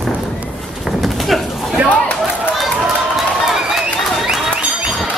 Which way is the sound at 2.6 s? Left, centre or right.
Centre.